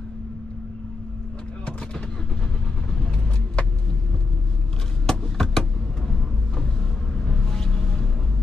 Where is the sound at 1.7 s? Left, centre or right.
Left.